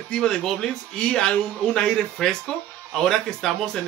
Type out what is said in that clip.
De goblins y un aire fresco ahora que estamos en